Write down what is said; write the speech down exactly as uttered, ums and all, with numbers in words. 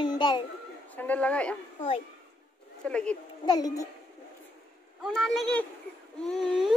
Sandal. Sandal ᱞᱟᱜᱟᱭᱮᱜ ᱟᱢ? ᱦᱳᱭ᱾ ᱪᱮᱫ ᱞᱟᱹᱜᱤᱫ? ᱞᱟᱹᱜᱤᱫ ᱚᱱᱟ ᱞᱟᱹᱜᱤᱫ।